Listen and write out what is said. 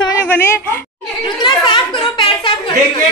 समझ बने। रुद्रा साफ करो, पैर साफ करो।